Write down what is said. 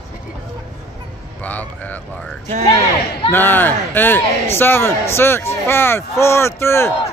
Bob at large. 10, 9, 8, 7, 6, 5, 4, 3.